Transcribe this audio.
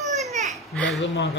Ne zaman?